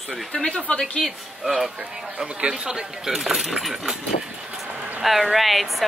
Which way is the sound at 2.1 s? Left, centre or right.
Centre.